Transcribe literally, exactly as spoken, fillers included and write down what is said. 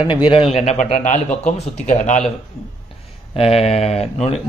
வீரர்கள் என்ன பண்ணுறா, நாலு பக்கம் சுற்றிக்கிறா, நாலு.